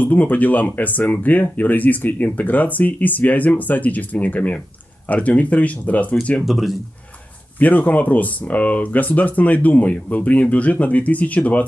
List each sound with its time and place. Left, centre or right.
0.0 s speech: left
6.4 s speech: centre
7.5 s speech: left